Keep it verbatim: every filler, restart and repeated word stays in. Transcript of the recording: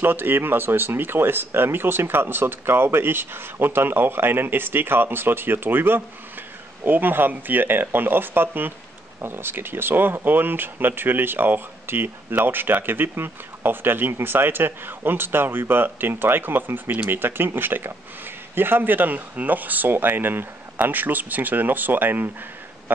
Eben, also ist ein Mikro, äh, Micro-SIM-Karten-Slot, glaube ich, und dann auch einen S D-Karten-Slot hier drüber. Oben haben wir On-Off-Button, also das geht hier so, und natürlich auch die Lautstärke wippen auf der linken Seite und darüber den drei Komma fünf Millimeter Klinkenstecker. Hier haben wir dann noch so einen Anschluss, beziehungsweise noch so einen